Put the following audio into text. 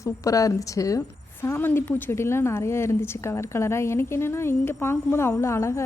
சூப்பராக இருந்துச்சு. சாமந்தி பூச்செடிலாம் நிறையா இருந்துச்சு கலர் கலராக. எனக்கு என்னென்னா இங்கே பார்க்கும்போது அவ்வளோ அழகாக.